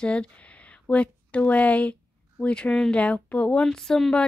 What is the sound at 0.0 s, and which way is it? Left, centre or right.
Speech, left.